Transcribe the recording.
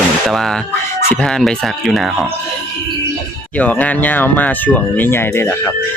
แต่ว่าสิพากันไปซักอยู่หน้าห้อง ที่ออกงานยาวมาช่วงใหญ่ๆเลยล่ะครับ